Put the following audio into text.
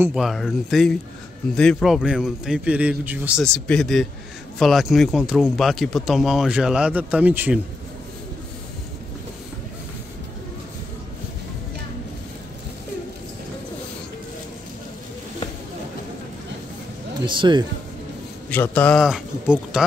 Um bar, não tem problema, não tem perigo de você se perder. Falar que não encontrou um bar aqui para tomar uma gelada, tá mentindo. Isso aí. Já tá um pouco tarde.